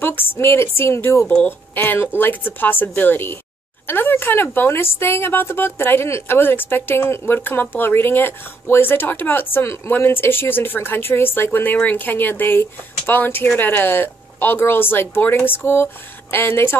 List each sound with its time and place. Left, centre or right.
0.0 s a woman's voice: left